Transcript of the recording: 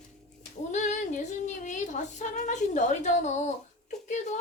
오늘은 예수님이 다시 살아나신 날이잖아. 토끼도.